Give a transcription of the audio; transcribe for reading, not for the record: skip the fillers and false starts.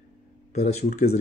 Parachute के ज़रिए।